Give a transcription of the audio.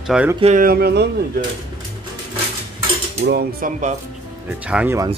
자, 이렇게 하면은 이제 우렁 쌈밥 장이 완성.